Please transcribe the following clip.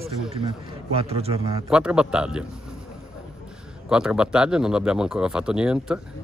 Queste ultime quattro giornate. Quattro battaglie. Quattro battaglie, non abbiamo ancora fatto niente.